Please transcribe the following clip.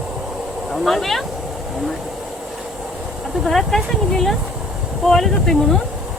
अहो, नाही. बघूया. अहो, नाही. अरे, तू घरात काय सांगितलेलं, पोहायला जातोय म्हणून?